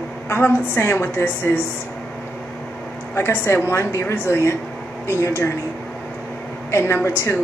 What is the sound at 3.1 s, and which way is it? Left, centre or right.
A woman's voice, left.